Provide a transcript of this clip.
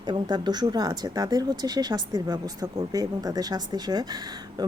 এবং তার দোসররা আছে তাদের হচ্ছে সে শাস্তির ব্যবস্থা করবে এবং তাদের শাস্তি সে।